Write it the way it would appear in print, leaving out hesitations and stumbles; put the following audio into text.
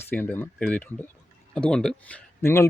ചെയ്യേണ്ടതെന്ന് എഴുതിയിട്ടുണ്ട്. അതുകൊണ്ട് നിങ്ങൾ.